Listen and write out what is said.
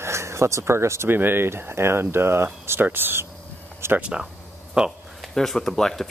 Lots of progress to be made, and starts now. Oh, there's what the black